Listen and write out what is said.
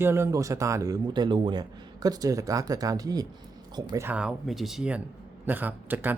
ชื่อเรื่องดวงชะตาหรือมูเตลูเนี่ยก็จะเจอจากรักจากการที่6ไม้เท้า Magician นะครับจากการ